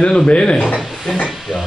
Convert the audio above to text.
Andando bene? Sì.